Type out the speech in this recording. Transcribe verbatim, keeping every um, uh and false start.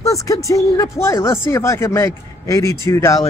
Let's continue to play. Let's see if I can make eighty-two dollars.